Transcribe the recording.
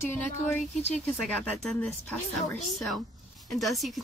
Do Nekorikichi because I got that done this past summer. So, and thus you can